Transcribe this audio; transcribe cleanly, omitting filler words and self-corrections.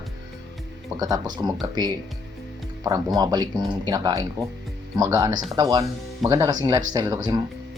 Pagkatapos ko magkape, parang bumabalik yung kinakain ko. Magaan na sa katawan. Maganda kasing lifestyle ito kasi.